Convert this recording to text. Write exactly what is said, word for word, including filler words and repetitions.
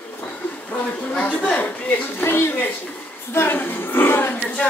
Правый, правый, кидай. С ударами, с ударами.